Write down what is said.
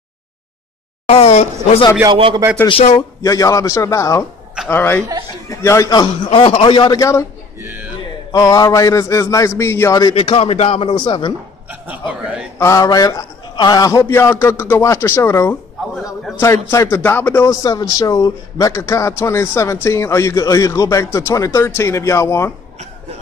Oh, what's up, y'all? Welcome back to the show. Y'all on the show now. All right. Y'all, all y'all together? Yeah. Oh, all right. It's nice meeting y'all. They call me Domino 7. All right. All right. All right. I hope y'all go watch the show, though. Type the Domino 7 show, MechaCon 2017, or you go back to 2013 if y'all want.